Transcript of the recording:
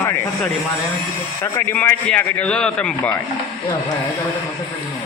સકડી મારે એમ કીધું. સકડી મારતી આગળ જોતો તમે ભાઈ. એ ભાઈ, અત્યારે તમે સકડી નો.